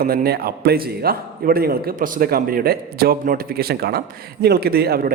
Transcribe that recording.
തന്നെ അപ്ലൈ ചെയ്യുക. ഇവിടെ നിങ്ങൾക്ക് പ്രസ്തുത കമ്പനിയുടെ ജോബ് നോട്ടിഫിക്കേഷൻ കാണാം. നിങ്ങൾക്കിത് അവരുടെ